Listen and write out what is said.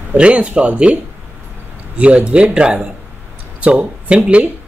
Reinstall the USB driver. So simply